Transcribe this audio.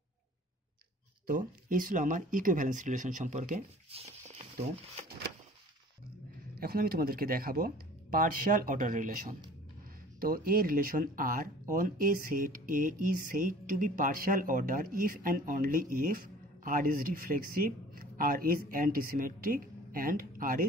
তো এই ছিল আমার ইকুইভ্যালেন্স রিলেশন সম্পর্কে। তো এখন আমি তোমাদেরকে দেখাবো partial order relation. তো a relation R on a set A is said to be partial order if and only if R is reflexive, R is antisymmetric and R is